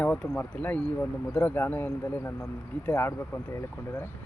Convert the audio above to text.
ಯಾವತ್ತೂ ಮರ್ತಿಲ್ಲ. ಈ ಒಂದು ಮಧುರ ಗಾನಯಾನದಲ್ಲಿ ನನ್ನೊಂದು ಗೀತೆ ಹಾಡಬೇಕು ಅಂತ ಹೇಳಿಕೊಂಡಿದ್ದಾರೆ.